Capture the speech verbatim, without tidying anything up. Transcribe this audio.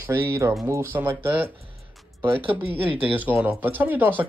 Trade or move, something like that. But it could be anything that's going on. But tell me your thoughts.